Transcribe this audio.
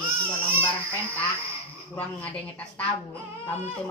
Gula lamun barang penta kurang ngadenge tas tawur lamun teu.